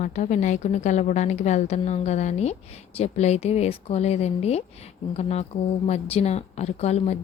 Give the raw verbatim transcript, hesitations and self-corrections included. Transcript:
వినాయకుడిని కలపడానికి వెళ్తున్నాం కదా అని చెప్పులు అయితే వేసుకోలేదండి. ఇంకా నాకు మధ్యన అరకాలు మధ్య.